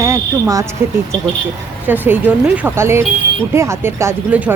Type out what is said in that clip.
হ্যাঁ, একটু মাছ খেতে ইচ্ছা করছে, সেই জন্যই সকালে উঠে হাতের কাজগুলো।